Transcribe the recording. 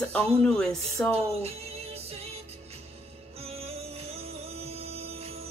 Onew is so.